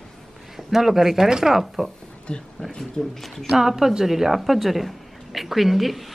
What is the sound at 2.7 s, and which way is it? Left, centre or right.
Speech, centre.